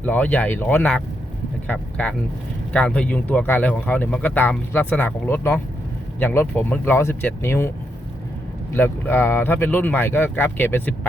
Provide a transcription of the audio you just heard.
ล้อใหญ่ล้อหนักนะครับ การพยุงตัวการอะไรของเขาเนี่ยมันก็ตามลักษณะของรถเนาะ อย่างรถผมมันล้อ 17 นิ้ว แล้วถ้าเป็นรุ่นใหม่ก็อัปเกรดเป็น